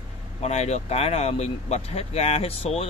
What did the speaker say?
Con này được cái là mình bật hết ga hết số.